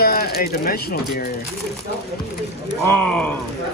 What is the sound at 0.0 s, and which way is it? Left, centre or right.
Speech, left.